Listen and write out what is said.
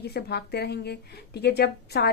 से भागते रहेंगे, ठीक है। जब सारे।